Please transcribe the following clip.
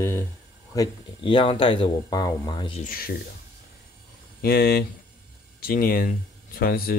会一样带着我爸我妈一起去啊，因为今年算是。